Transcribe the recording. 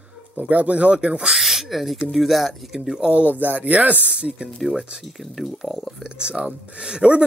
Little grappling hook, and whoosh, and he can do that. He can do all of that. Yes, he can do it. He can do all of it. It would have been